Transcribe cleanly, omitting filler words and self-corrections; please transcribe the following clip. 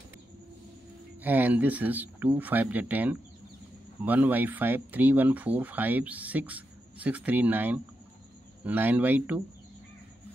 And this is 2 5 10, 1 by 5, 3 1 4 5 6 6 3 9, 9 by 2.